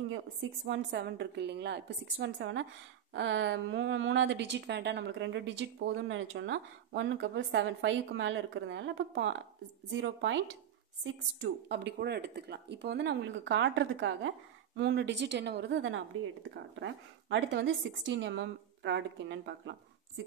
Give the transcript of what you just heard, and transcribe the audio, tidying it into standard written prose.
இங்கே 617 இருக்குது இல்லைங்களா? இப்போ 617 மூணாவது டிஜிட் வேண்டாம், நம்மளுக்கு ரெண்டு டிஜிட் போதும்னு நினச்சோன்னா ஒன்றுக்கு அப்புறம் 7 5க்கு மேலே இருக்கிறதுனால அப்போ 0.62 அப்படி கூட எடுத்துக்கலாம். இப்போ வந்து நான் உங்களுக்கு காட்டுறதுக்காக மூணு டிஜிட் என்ன வருதோ அதை நான் அப்படியே எடுத்து காட்டுறேன். அடுத்து வந்து 16 mm ராடுக்கு என்னன்னு பார்க்கலாம்.